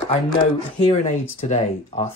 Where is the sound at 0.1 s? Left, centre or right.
Centre.